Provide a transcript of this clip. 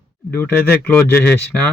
Duty అయితే close చేసేసిన.